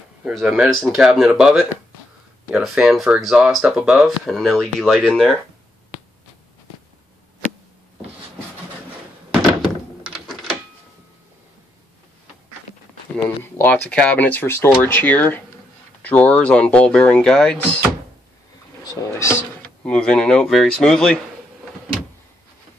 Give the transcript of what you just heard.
There's a medicine cabinet above it. You got a fan for exhaust up above and an LED light in there. And then lots of cabinets for storage here. Drawers on ball bearing guides. So they move in and out very smoothly.